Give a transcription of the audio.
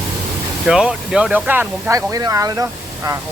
เดี๋ยวก้านผมใช้ของ NR เลยเนาะ